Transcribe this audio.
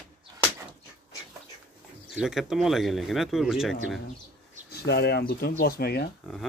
Juda katta mol ekan lekin, ha, to'rt burchakkina. Tishlari ham butun, bosmagan. Aha.